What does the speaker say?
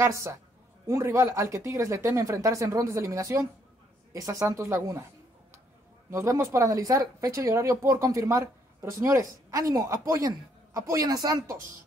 Garza. Un rival al que Tigres le teme enfrentarse en rondas de eliminación es a Santos Laguna. Nos vemos para analizar fecha y horario por confirmar. Pero señores, ánimo, apoyen, apoyen a Santos.